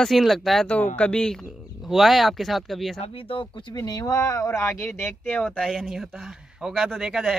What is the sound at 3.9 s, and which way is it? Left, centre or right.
Speech, left.